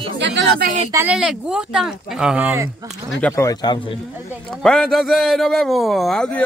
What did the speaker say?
Ya que los vegetales les gustan. Ajá, hay que aprovechar, sí. Bueno, entonces nos vemos. Adiós.